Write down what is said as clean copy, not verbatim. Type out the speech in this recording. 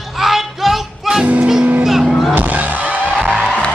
I go Batuta.